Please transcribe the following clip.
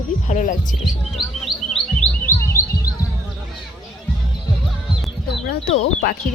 খুবই ভালো লাগছিল শুনতে। তোমরাও তো পাখি।